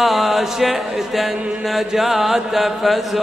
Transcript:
شئت النجاة فزر.